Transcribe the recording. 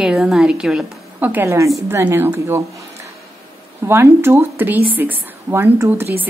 എഴുതുന്നതായിരിക്കും എളുപ്പം. ഓക്കെ അല്ലേ? വേണ്ട, ഇത് തന്നെ നോക്കിക്കോ. 1 2 3 6 1 2 3 6.